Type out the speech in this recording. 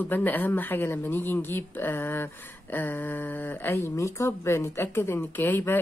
بالنا اهم حاجة لما نيجي نجيب اي ميك اب نتأكد انك جايبه.